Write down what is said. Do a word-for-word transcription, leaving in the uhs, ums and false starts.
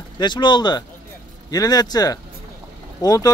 Nechi pul oldi? Yili nechi? O'n to'rt.